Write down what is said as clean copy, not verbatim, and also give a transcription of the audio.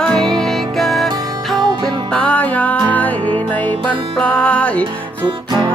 ให้แก่เท่าเป็นตายายในบั้นปลายสุดท้